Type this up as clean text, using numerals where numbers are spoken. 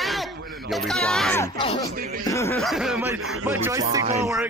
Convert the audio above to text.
You'll be fine. My joystick won't work.